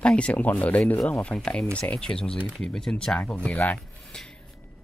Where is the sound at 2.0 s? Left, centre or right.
Centre.